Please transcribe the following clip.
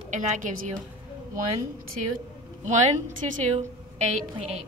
And that gives you 1 2 1 2 2 8.8.